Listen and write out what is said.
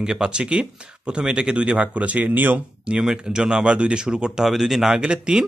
পাচ্ছি কি, প্রথমে এটাকে 2 দিয়ে ভাগ করেছি, নিয়মের জন্য আবার 2 দিয়ে শুরু করতে হবে, 2 দিয়ে না গেলে 3।